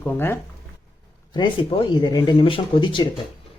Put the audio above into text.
Friends, இப்போது இது 2 நிமிஷம் கொதிச்சிருக்கு.